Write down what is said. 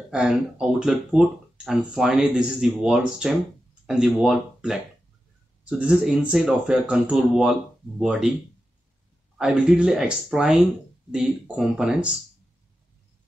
and outlet port, and finally this is the valve stem and the valve plug. So this is inside of a control valve body. I will detail explain the components.